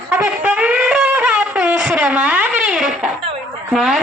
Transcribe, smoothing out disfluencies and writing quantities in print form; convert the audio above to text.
அது தென்றல் காத்து வீசுற மாதிரி இருக்கும்.